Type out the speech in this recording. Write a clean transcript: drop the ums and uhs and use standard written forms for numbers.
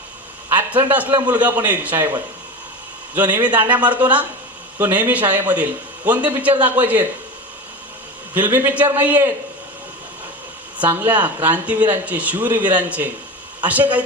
Absent असला मुलगा पण येईल शाळेमध्ये. जो नेहमी दांड्या मारतो ना, तो नेहमी शाळेमध्ये येईल. कोणते पिक्चर दाखवायचे आहेत? फिल्मी पिक्चर नाही आहेत, चांगल्या क्रांतीवीरांचे, शूरवीरांचे असे काही.